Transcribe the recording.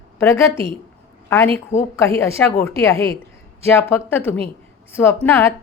प्रगती आणि खूप काही अशा गोष्टी आहेत ज्या फक्त तुम्ही स्वप्नात.